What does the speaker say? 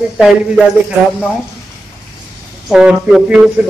Tile भी ज़्यादा ख़राब ना हो और पीओपी फिर।